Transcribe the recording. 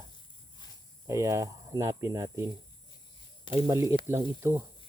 Kaya hanapin natin. Ay, maliit lang ito.